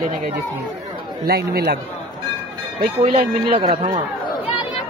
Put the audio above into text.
लेने गए जिसमें लाइन में लग, भाई कोई लाइन में नहीं लग रहा था वहाँ।